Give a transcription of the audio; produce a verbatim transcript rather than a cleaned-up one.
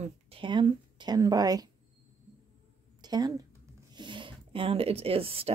ten, ten by ten, and it is stacked.